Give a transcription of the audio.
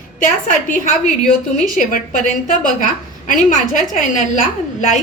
त्यासाठी हा व्हिडिओ तुम्ही शेवटपर्यंत बघा आणि माझ्या चॅनलला लाईक.